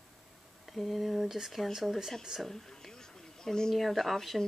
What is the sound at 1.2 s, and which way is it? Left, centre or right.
Speech, centre.